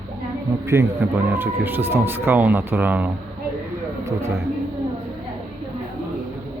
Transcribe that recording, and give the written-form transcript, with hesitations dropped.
No piękny baniaczek, jeszcze z tą skałą naturalną. Tutaj.